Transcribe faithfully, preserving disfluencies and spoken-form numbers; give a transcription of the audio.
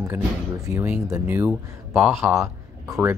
I'm going to be reviewing the new Baja Caribbean.